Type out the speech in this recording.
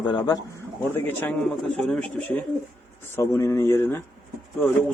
Beraber. Orada geçen gün bakın söylemiştim şeyi. Sabuninin yerini. Böyle.